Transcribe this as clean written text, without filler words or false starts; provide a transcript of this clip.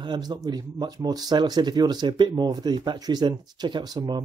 There's not really much more to say. Like I said, if you want to see a bit more of the batteries, then check out some of